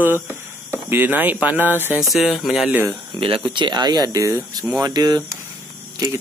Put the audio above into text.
Bila naik panas, sensor menyala. Bila aku check air ada, semua ada. Okay,